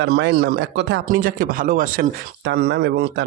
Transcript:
তার মায়ের নাম, এক কথায় আপনি যাকে ভালোবাসেন তার নাম এবং তার।